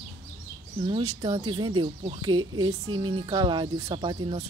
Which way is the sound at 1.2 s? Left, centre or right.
Centre.